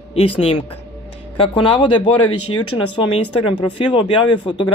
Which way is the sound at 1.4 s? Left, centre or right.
Left.